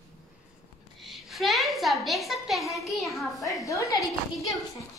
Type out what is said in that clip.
Friends, आप देख सकते हैं कि यहाँ पर दो तरीके के गिफ्ट्स हैं।